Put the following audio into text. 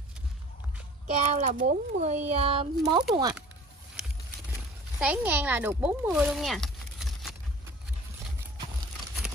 Cao là 41 luôn ạ. Tán ngang là được 40 luôn nha.